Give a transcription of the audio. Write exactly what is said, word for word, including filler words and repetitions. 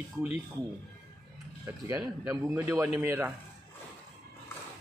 Liku-liku. Perhatikan, dan bunga dia warna merah.